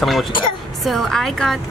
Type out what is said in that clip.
Tell me what you got. So I got